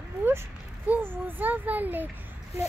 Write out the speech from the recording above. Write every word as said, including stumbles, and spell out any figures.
Bouche pour vous avaler. Le